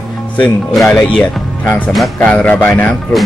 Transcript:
ซึ่งรายละเอียดทางสำนักการระบายน้ำกรุง